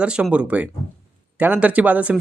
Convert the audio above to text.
100 रुपये. त्यानंतरची बाजार समिती.